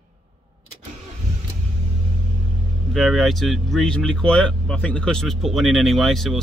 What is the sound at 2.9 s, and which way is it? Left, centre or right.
Speech, centre.